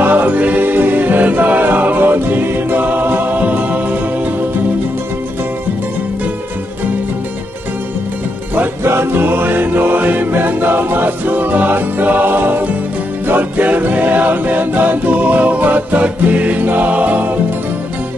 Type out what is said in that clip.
Ena yalodina. Vakanuinui meda masulaka, ka kerea meda duavata kina.